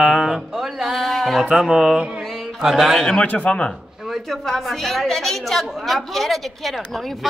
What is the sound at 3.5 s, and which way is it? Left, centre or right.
Speech, centre.